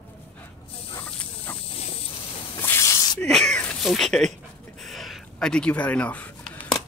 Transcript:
Okay. I think you've had enough.